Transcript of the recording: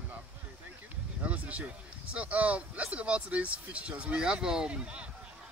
Okay, thank you. Welcome to the show. So let's talk about today's fixtures. We have